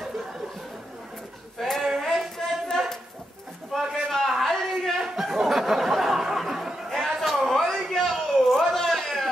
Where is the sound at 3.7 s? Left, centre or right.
Centre.